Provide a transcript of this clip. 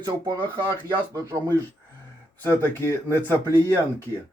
В порохах. Ясно, що ми ж все-таки не Цаплієнки.